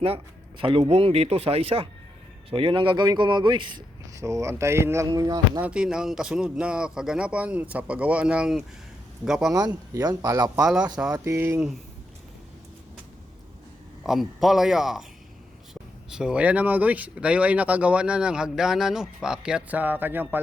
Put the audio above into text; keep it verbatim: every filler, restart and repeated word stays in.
Na sa lubong dito sa isa. So yun ang gagawin ko, mga gawiks. So antayin lang muna natin ang kasunod na kaganapan sa paggawa ng gapangan. Yan, pala-pala sa ating ampalaya. So, so ayan na, mga gawiks, tayo ay nakagawa na ng hagdanan, no, paakyat sa kanyang pala.